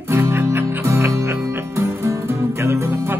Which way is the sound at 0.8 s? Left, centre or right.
Right.